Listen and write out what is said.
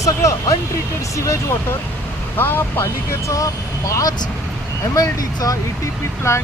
सगळं untreated sewage water हा पालिकेचा 5 MLDचा ETP plant.